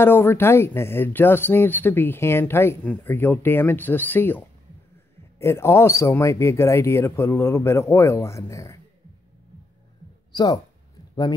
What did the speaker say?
Over tighten it. It just needs to be hand tightened or you'll damage the seal. It also might be a good idea to put a little bit of oil on there. So, let me